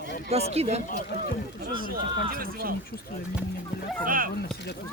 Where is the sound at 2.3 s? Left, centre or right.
Right.